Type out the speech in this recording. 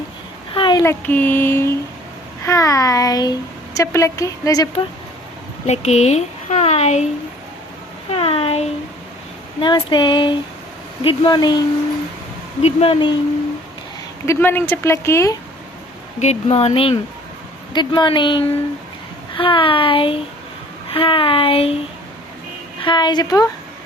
Hi lucky, hi చెప్పు lucky, నువ్వు చెప్పు lucky. Hi hi, నమస్తే, good morning, good morning, good morning చెప్పు Lucky. Good morning, good morning, hi hi hi చెప్పు.